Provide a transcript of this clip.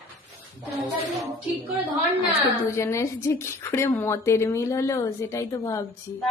ঠিক করে ধর না। আজকে দুজনের যে কি করে মতের মিল হলো সেটাই তো ভাবছি।